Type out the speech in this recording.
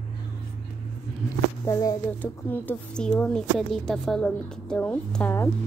Galera, eu tô com muito frio, a Mica ali tá falando que não tá.